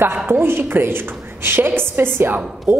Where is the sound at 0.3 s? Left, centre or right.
Right.